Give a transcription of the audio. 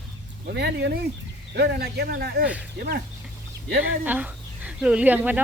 บ่แม่นอีกอันหนึงเออนั่นแหละเก็บนั่นแหละเออเก็บมาเก็บมาดิ เอารู้เรื่องบ่เนาะ